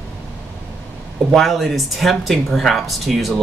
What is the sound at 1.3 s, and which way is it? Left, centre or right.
Speech, centre.